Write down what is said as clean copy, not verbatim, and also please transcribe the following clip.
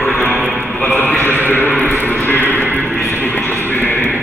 Протягом 26 років служив у військовій частині.